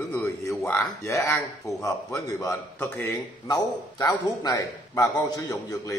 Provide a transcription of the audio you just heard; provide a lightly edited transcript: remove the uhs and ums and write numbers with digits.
Người hiệu quả, dễ ăn, phù hợp với người bệnh. Thực hiện nấu cháo thuốc này, bà con sử dụng dược liệu.